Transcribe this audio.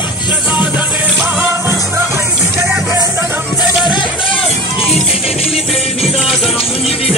నీతిని నిలిపే నినాదం.